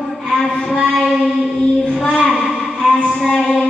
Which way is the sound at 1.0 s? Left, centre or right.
Centre.